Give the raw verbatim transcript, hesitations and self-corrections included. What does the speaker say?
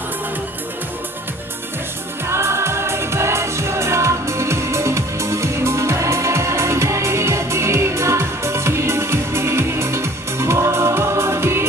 Не шукай вечорами, ти у мене єдина, тільки ти повір.